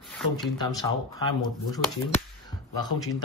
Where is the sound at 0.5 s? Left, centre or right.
Centre.